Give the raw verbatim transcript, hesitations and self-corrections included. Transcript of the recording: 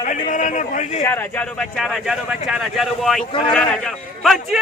चार हजार रुपये, चार हजार रुपये, चार हजार रुपये, चार हजार पंचवीस.